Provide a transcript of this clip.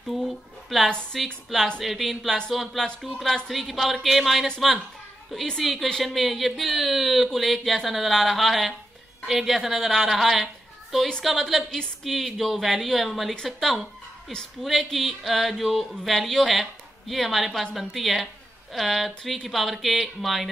2 plus 6 plus 18 plus 1 plus 2 cross 3 की power k minus 1। तो इसी इक्वेशन में ये बिल्कुल एक जैसा नज़र आ रहा है, एक जैसा नज़र आ रहा है। तो इसका मतलब इसकी जो वैल्यू है वो मैं लिख सकता हूँ, इस पूरे की जो वैल्यू है ये हमारे पास बनती है 3 की पावर के माइनस।